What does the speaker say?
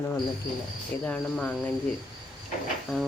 വന്നിട്ടുള്ളത്. ഇതാണ് മാങ്ങഞ്ചി.